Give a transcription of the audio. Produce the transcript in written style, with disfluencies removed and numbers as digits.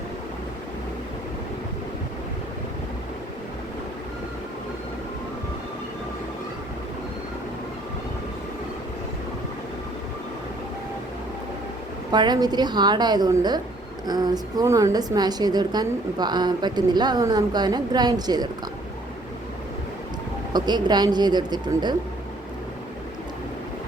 പഴം ഇത്തിരി ഹാർഡായതുകൊണ്ട് സ്പൂൺ കൊണ്ട് സ്മാഷ് ചെയ്തെടുക്കാൻ പറ്റുന്നില്ല. അതുകൊണ്ട് നമുക്കതിനെ ഗ്രൈൻഡ് ചെയ്തെടുക്കാം. ഓക്കെ, ഗ്രൈൻഡ് ചെയ്തെടുത്തിട്ടുണ്ട്.